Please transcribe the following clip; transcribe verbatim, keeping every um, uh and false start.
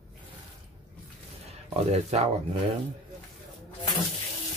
我哋係揸勻佢啊！